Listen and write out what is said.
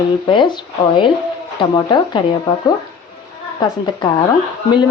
Paste, oil, tomato, కరివేపాకు, కాసింత కారం, మిల్.